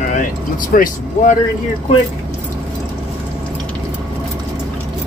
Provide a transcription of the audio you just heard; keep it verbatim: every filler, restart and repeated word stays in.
Alright, let's spray some water in here quick.